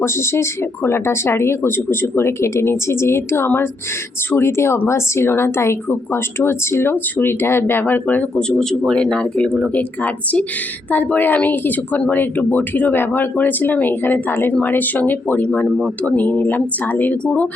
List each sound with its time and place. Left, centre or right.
0.0 s speech: left
8.4 s speech: centre